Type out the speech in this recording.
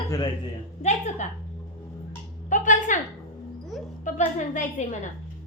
फिरायचं. जायचं का? पप्पाला सांग, पप्पाला सांग जायचंय म्हणा.